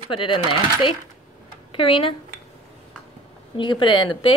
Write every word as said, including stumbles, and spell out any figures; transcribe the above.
Put it in there. See? Karina? You can put it in the big.